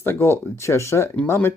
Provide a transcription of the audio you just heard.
Z tego cieszę. Mamy